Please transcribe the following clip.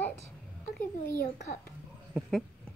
I'll give you a cup.